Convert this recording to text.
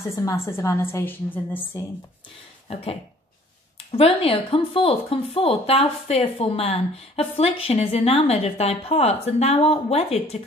And masses of annotations in this scene. Okay. Romeo, come forth, come forth, thou fearful man. Affliction is enamoured of thy parts, and thou art wedded to